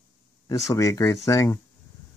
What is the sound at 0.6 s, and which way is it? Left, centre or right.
Speech, centre.